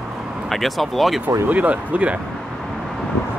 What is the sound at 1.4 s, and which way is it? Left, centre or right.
Speech, right.